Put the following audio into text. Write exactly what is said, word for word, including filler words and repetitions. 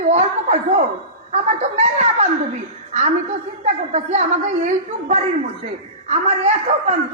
অল্প কয়ছো? আমার তো মেলা বান্ধবী। আমি তো চিন্তা করতেছি আমাদের এইটুক বাড়ির মধ্যে আমার এত বান্ধবী।